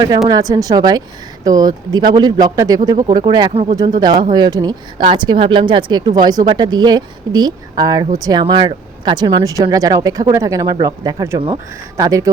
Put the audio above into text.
কেমন আছেন সবাই? তো দীপাবলির ব্লগটা দেবো দেবো করে করে এখনও পর্যন্ত দেওয়া হয়ে ওঠেনি। তো আজকে ভাবলাম যে আজকে একটু ভয়েস ওভারটা দিয়ে দিই। আর হচ্ছে আমার কাছের মানুষজনরা যারা অপেক্ষা করে থাকেন আমার ব্লগ দেখার জন্য, তাদেরকেও।